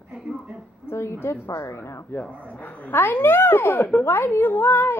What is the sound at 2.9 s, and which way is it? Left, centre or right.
A woman's voice, left.